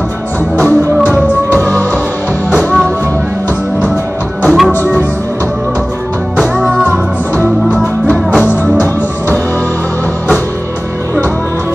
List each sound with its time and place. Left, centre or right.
4.5 s music: centre
4.7 s music: left
6.3 s music: centre